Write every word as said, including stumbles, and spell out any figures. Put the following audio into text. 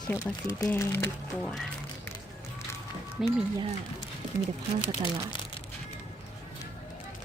เขียวกับสีแดงดีกว่า ไม่มีหญ้า มีแต่ผ้ากับตลาด